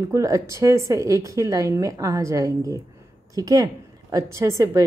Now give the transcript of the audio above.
बिल्कुल अच्छे से एक ही लाइन में आ जाएंगे, ठीक है। अच्छे से।